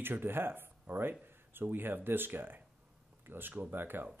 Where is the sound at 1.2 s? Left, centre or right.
Right.